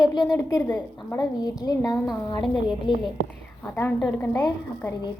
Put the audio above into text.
കറിവേപ്പിലൊന്നും എടുക്കരുത്. നമ്മുടെ വീട്ടിലുണ്ടാകുന്ന നാടൻ കറിവേപ്പിലയില്ലേ, അതാണ് കേട്ടോ എടുക്കണ്ടേ. ആ കറിവേപ്പില.